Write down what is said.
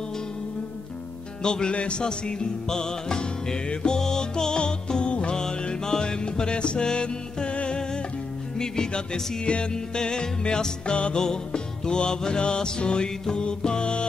Nobleza sin par, evoco tu alma en presente, mi vida te siente, me has dado tu abrazo y tu paz.